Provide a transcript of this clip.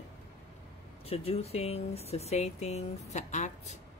To do things, to say things, to act.